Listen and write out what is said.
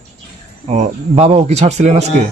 ও, বাবাও কি ছাড়ছিলেন আজকে?